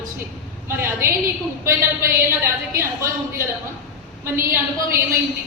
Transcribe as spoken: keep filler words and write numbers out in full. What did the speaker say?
వచ్చినాయి. మరి అదే నీకు ముప్పై నలభై ఏళ్ళ రాజకీయ అనుభవం ఉంది కదమ్మా, మరి నీ అనుభవం ఏమైంది?